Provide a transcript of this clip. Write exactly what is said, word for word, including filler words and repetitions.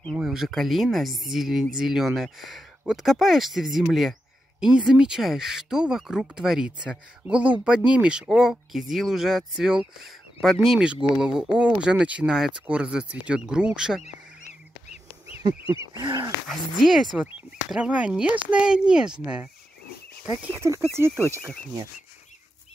Ой, уже калина зеленая. Вот копаешься в земле и не замечаешь, что вокруг творится. Голову поднимешь, о, кизил уже отцвел. Поднимешь голову, о, уже начинает, скоро зацветет груша. А здесь вот трава нежная-нежная. Каких только цветочков нет.